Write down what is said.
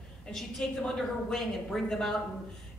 And she'd take them under her wing and bring them out and